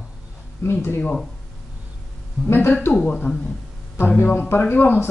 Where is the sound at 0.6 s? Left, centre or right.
Left.